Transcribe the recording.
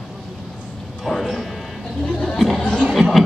Pardon?